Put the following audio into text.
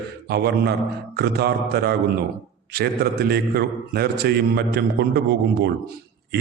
അവർണർ കൃതാർത്ഥരാകുന്നു. ക്ഷേത്രത്തിലേക്ക് നേർച്ചയും മറ്റും കൊണ്ടുപോകുമ്പോൾ.